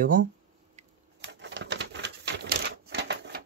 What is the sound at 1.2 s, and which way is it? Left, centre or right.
Typewriter, right.